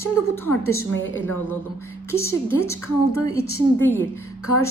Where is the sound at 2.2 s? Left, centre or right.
Centre.